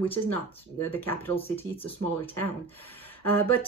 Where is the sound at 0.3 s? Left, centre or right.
Centre.